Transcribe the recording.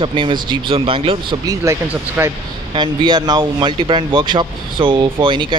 Shop name is Jeepzone Bangalore. So please like and subscribe. And we are now multi-brand workshop. So for any kind